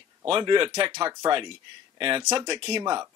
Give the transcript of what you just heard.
I want to do a Tech Talk Friday, and something came up.